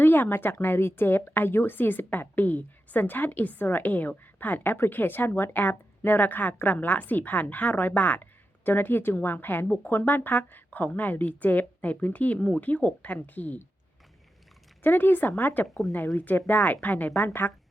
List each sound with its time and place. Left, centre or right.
0.0 s a woman's voice: left
14.8 s a woman's voice: left
15.6 s speech: centre
16.1 s a woman's voice: left